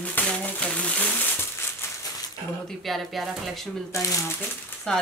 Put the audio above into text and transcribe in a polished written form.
क्या है, कर लीजिए। बहुत ही प्यारा प्यारा कलेक्शन मिलता है यहाँ पे।